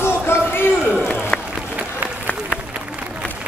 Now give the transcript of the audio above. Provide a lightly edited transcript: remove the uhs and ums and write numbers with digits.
岡美優。